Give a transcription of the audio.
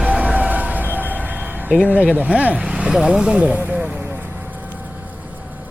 এখানে রেখে দাও। হ্যাঁ, এটা ভালো মতন ধরো।